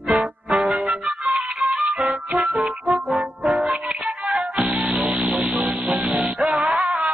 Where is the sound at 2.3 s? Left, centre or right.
Centre.